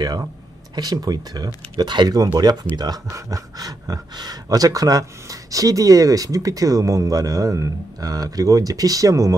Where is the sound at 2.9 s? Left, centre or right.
Right.